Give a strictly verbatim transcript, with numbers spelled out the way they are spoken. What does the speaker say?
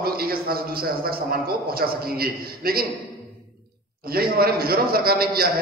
लोग एक स्थान से दूसरे स्थान तक सामान को पहुंचा सकेंगे। लेकिन यही हमारे मिजोरम सरकार ने किया है।